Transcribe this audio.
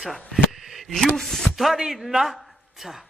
You study not.